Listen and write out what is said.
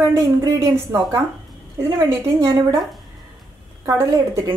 വേണ്ട ഇൻഗ്രീഡിയൻസ് നോക്കാം. ഇതിനു വേണ്ടിയിട്ട് ഞാനിവിടെ കടല എടുത്തിട്ടുണ്ട്.